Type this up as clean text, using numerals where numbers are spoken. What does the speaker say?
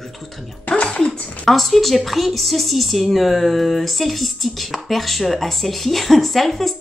Je trouve très bien. Ensuite j'ai pris ceci, c'est une selfie stick, perche à selfie, selfie.